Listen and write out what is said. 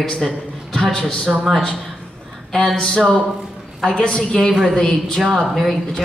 That touch us so much. And so I guess he gave her the job, Mary.